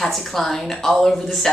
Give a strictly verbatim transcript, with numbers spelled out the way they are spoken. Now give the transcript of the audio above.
Patsy Cline all over the set.